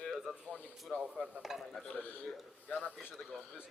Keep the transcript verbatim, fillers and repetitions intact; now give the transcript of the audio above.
Zadzwoni, która oferta pana interesuje. Ja napiszę tego.